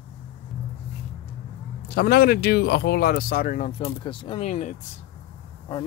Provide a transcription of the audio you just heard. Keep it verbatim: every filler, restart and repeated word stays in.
So I'm not gonna do a whole lot of soldering on film because, I mean, it's, or